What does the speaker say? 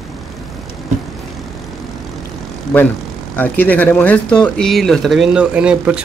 Bueno, aquí dejaremos esto y lo estaré viendo en el próximo.